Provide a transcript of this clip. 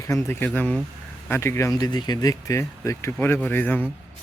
এখান থেকে যাবো আটিগ্রাম দিদিকে দেখতে, তো একটু পরে পরেই যাবো।